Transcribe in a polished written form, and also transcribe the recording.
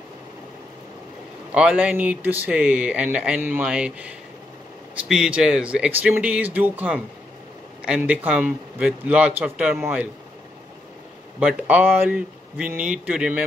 All I need to say and end my speech is, extremities do come, and they come with lots of turmoil. But all we need to remember